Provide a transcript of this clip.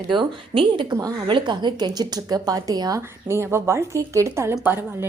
நீ இருக்குமா அவளுக்காக கெஞ்சிட்டு இருக்க பாத்தியா, நீ அவ வாழ்க்கையை கெடுத்தாலும் பரவாயில்ல.